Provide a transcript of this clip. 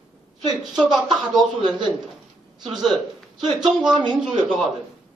所以受到大多数人认同，是不是？所以中华民族有多少人？